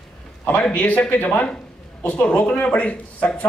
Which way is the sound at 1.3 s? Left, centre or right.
Left.